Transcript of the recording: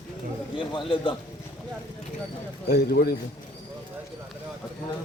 ఏం మళ్ళీ.